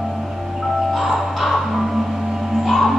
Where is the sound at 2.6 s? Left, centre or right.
Centre.